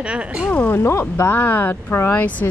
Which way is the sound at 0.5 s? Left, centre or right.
Left.